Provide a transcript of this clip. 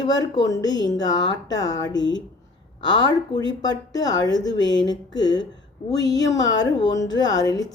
கொண்டு இங்கு ஆட்ட ஆடி ஆழ்குழிப்பட்டு அழுதுவேனுக்கு உய்யுமாறு ஒன்று அருளிச்.